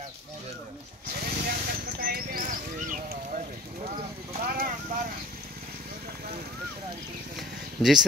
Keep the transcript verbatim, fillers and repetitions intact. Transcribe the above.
जी।